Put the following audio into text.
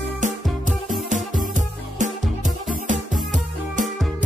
(no speech)